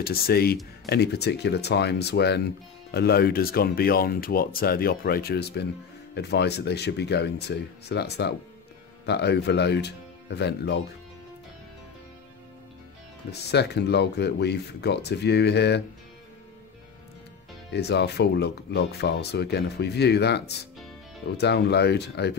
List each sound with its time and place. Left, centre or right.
0.0 s speech: left
13.3 s speech: left
17.7 s speech: left